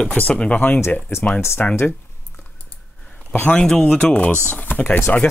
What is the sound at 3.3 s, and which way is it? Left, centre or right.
Speech, left.